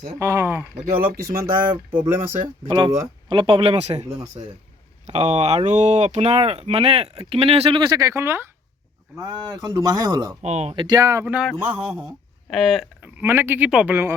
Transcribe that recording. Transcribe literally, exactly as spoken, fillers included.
অঁ অঁ বাকী অলপ কিছুমান তাৰ প্ৰব্লেম আছে, ভিতৰুৱা। অলপ প্ৰব্লেম আছে। প্ৰব্লেম আছে। অঁ, আৰু আপোনাৰ মানে কিমান দিন হৈছে বুলি কৈছে গাড়ীখন লোৱা? আপোনাৰ এখন দুমাহে হ'ল আৰু। অঁ, এতিয়া আপোনাৰ দুমাহ হওঁ হওঁ। এ, মানে কি কি প্ৰব্লেম?